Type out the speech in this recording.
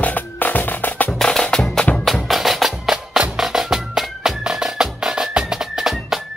(no speech)